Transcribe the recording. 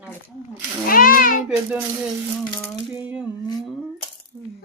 పెద్దోని చేసిన.